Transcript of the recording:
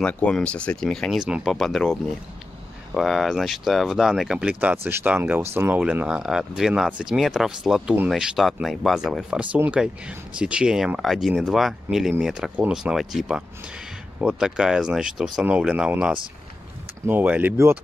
Знакомимся с этим механизмом поподробнее. Значит, в данной комплектации штанга установлена 12 метров с латунной штатной базовой форсункой сечением 1,2 мм конусного типа. Вот такая, значит, установлена у нас новая лебедка.